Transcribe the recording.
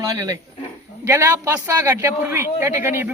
आलेलं आहे. गेल्या 5-6 घंट्यापूर्वी या ठिकाणी.